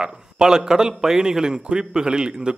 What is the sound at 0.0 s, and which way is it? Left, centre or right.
A man's voice, right.